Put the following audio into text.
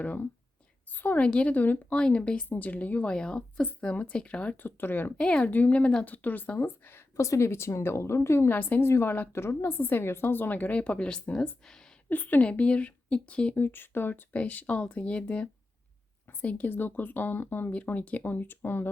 Sonra geri dönüp aynı 5 zincirli yuvaya fıstığımı tekrar tutturuyorum. Eğer düğümlemeden tutturursanız fasulye biçiminde olur. Düğümlerseniz yuvarlak durur. Nasıl seviyorsanız ona göre yapabilirsiniz. Üstüne 1, 2, 3, 4, 5, 6, 7, 8, 9, 10, 11, 12, 13, 14.